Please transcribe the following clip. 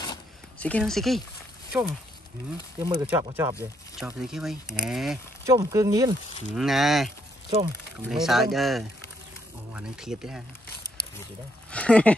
ស៊ីគេនឹងស៊ីគេ ជុំយើងមើលកញ្ចប់កញ្ចប់ទេ ចប់ស៊ីគេវិញហេ ជុំគ្រឿងញៀន ណែ ជុំ កុំលេងសើចដឺអូអានឹងធៀបទេ ធៀបទេ។